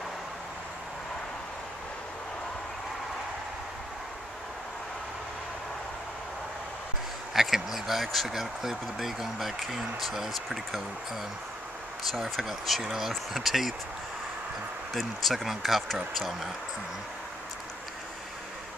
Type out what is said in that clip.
I can't believe I actually got a clip of the bee going back in, so that's pretty cool. Sorry if I got shit all over my teeth. I've been sucking on cough drops all night.